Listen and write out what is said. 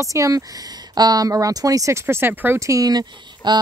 Calcium, around 26% protein.